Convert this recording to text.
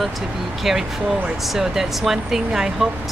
To be carried forward. So that's one thing I hope.